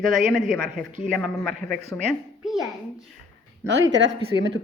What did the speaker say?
Dodajemy dwie marchewki. Ile mamy marchewek w sumie? 5. No i teraz wpisujemy tu.